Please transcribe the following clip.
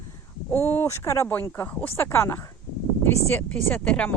У шкарабоньках, у стаканах 250 грамів.